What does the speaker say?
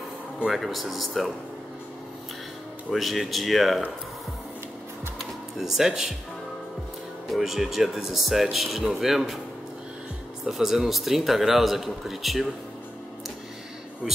Como é que vocês estão? Hoje é dia 17? Hoje é dia 17 de novembro. Está fazendo uns 30 graus aqui em Curitiba. O